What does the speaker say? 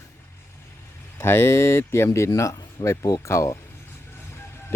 ไถเตรียมดินเนาะไว้ปลูกข้าว